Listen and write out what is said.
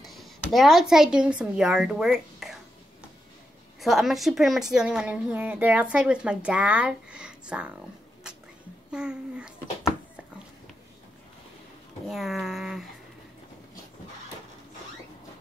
They're outside doing some yard work. So I'm actually pretty much the only one in here. They're outside with my dad. So, yeah. So, yeah.